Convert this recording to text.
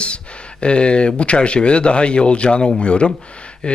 Bu çerçevede daha iyi olacağını umuyorum.